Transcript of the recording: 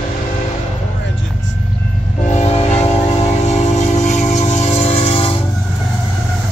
Four engines.